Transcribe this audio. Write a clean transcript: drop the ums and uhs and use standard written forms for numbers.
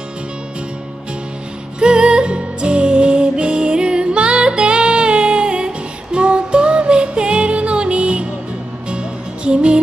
唇まで求めてるのに君。